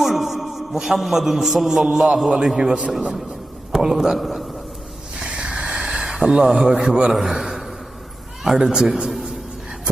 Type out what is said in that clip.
முஹம்மதுன் ஸல்லல்லாஹு அலைஹி வஸல்லம். அவ்வளவுதான். அல்லாஹ் அக்பர். அடுத்து.